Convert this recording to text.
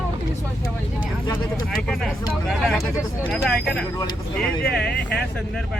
विश्वास ठेवायचा. ऐका ना दादा, दादा ऐका ना, हे जे आहे ह्या संदर्भात.